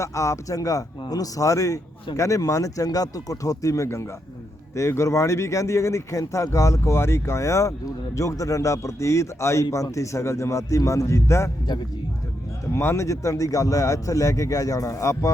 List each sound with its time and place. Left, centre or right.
0.0 s a man's voice: left
12.7 s a man's voice: left